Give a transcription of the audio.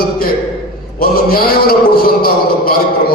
ಒಂದು ನ್ಯಾಯವನ್ನು ಕೊಡಿಸುವಂತ ಒಂದು ಕಾರ್ಯಕ್ರಮ.